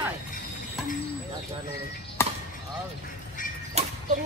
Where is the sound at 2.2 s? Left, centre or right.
Centre.